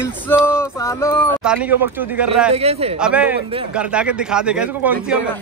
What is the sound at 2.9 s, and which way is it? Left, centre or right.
Speech, centre.